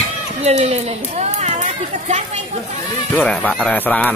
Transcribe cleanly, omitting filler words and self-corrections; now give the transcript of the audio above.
Le. Oh, alah dikejar kowe. Duh, rek serangan.